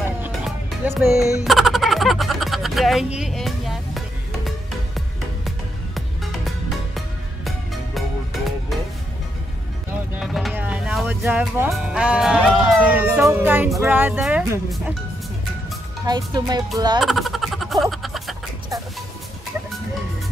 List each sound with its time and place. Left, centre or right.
0.2 s music: centre
7.4 s music: centre
10.1 s speech: centre
16.1 s speech: centre
17.0 s a sound: centre